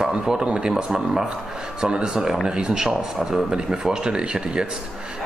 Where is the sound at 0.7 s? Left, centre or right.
Centre.